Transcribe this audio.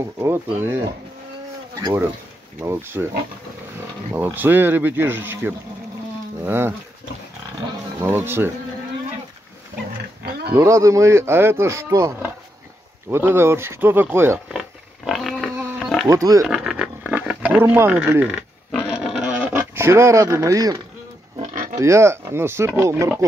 Вот они борют. Молодцы. Молодцы, ребятишечки. А, молодцы. Ну, рады мои, а это что? Вот это вот что такое? Вот вы гурманы, блин. Вчера, рады мои, я насыпал морковку.